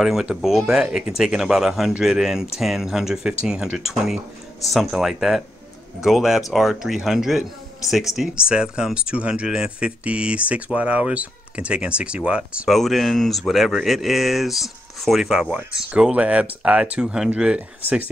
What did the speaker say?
Starting with the Bullbat, it can take in about 110, 115, 120, something like that. Golab's R300, 60. Sevcom's 256 watt hours, can take in 60 watts. Bowden's, whatever it is, 45 watts. Golab's I200, 60